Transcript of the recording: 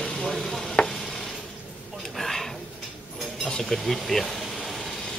That's a good wheat beer.